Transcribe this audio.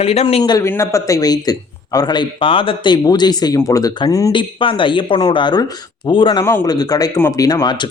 அவர்களிடம் நீங்கள் விண்ணப்பத்தை வைத்து அவர்களை பாதத்தை பூஜை செய்யும் பொழுது கண்டிப்பாக அந்த ஐயப்பனோட அருள் பூரணமாக உங்களுக்கு கிடைக்கும் அப்படின்னா மாற்று.